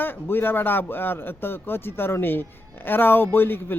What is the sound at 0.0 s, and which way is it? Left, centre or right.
A man's voice, left.